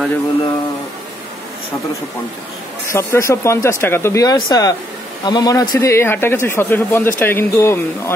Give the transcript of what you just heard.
যাবে হলো 1750। 1750 টাকা। তো ভিউয়ার্স, আমার মনে হচ্ছে যে এই হারটার কাছে 1750 টাকা কিন্তু।